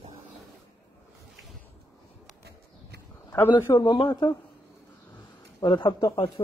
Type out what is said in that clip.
تحب نمشيو لماما تو ولا تحب تقعد؟